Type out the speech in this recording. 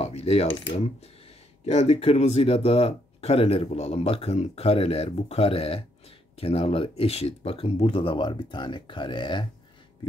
Maviyle yazdım. Geldik kırmızıyla da kareleri bulalım. Bakın kareler, bu kare kenarları eşit. Bakın burada da var bir tane kare. Bir